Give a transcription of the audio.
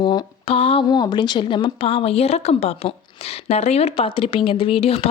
பாவம் அப்படின்னு சொல்லி நம்ம பாவம் இறக்கம் பார்ப்போம். நிறைய பேர் பார்த்துருப்பீங்க இந்த வீடியோ.